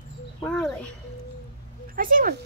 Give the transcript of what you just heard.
Where are they? I see one.